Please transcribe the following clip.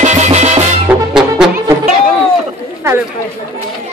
Dale, pues.